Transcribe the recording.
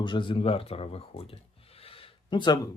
Вже з інвертора виходять. Ну, це.